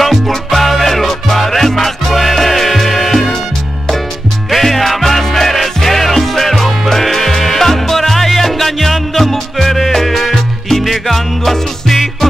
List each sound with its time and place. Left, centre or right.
0.0 s music: centre
4.5 s music: centre